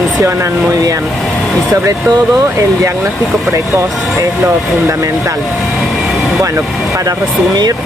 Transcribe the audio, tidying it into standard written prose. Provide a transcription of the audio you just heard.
Funcionan muy bien y sobre todo el diagnóstico precoz es lo fundamental. Bueno, para resumir,